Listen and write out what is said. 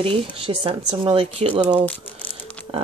She sent some really cute little